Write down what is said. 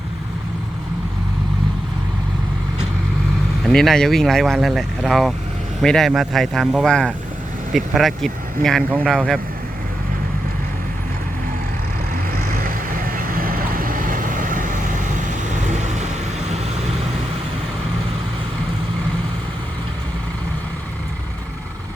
อันนี้น่าจะวิ่งหลายวันแล้วแหละ เราไม่ได้มาถ่ายทำเพราะว่า ติดภารกิจงานของเราครับ